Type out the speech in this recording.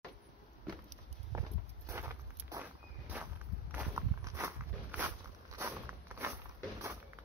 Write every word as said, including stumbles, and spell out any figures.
(no speech)